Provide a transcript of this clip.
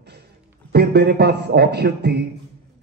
फिर मेरे पास ऑप्शन थी।